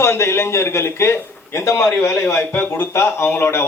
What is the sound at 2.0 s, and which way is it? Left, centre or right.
A man's voice, left.